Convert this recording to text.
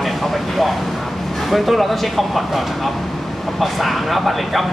เนี่ยเข้าไปที่ออกนะครับเบื้องต้นเราต้องเช็ค COM port ก่อนนะครับ COM port 3นะครับ baud rate